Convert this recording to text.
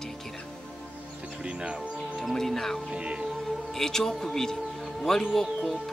Teekera. Tetulinaawo. Temulinaawo. Ekyokubiri, waliwo.